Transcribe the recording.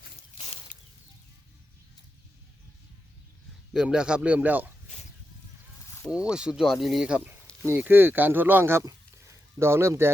เริ่มแล้วครับเริ่มแล้ว โอ้ยสุดยอดดีๆครับ นี่คือการทดลองครับ ดอกเริ่มแตก